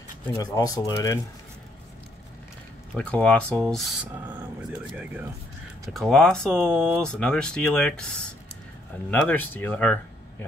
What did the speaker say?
Thing was also loaded. The Colossals. Where'd the other guy go? The Colossals, another Steelix, another Steelix, or yeah,